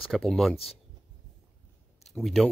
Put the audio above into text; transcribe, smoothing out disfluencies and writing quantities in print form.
Couple months. We don't